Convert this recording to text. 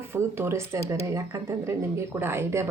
Full ತೋರಿಸ್ತಾ ಇದ್ದಾರೆ, ಯಾಕಂತಂದರೆ ನಿಮಗೆ ಕೂಡ ಐಡಿಯಾ.